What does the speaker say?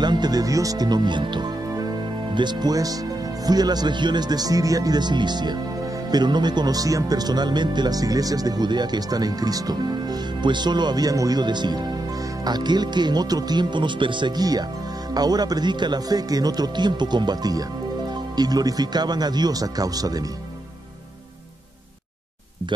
Delante de Dios que no miento. Después fui a las regiones de Siria y de Cilicia, pero no me conocían personalmente las iglesias de Judea que están en Cristo, pues solo habían oído decir: aquel que en otro tiempo nos perseguía, ahora predica la fe que en otro tiempo combatía. Y glorificaban a Dios a causa de mí.